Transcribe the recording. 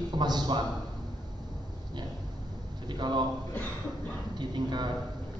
Kemahasiswaan. Ya. Jadi kalau di tingkat